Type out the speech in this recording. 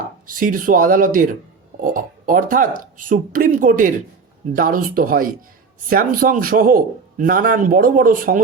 শীর্ষ আদালতের অর্থাৎ সুপ্রিম কোর্টের দ্বারস্থ হয়। স্যামসাং সহ নানান বড় বড়।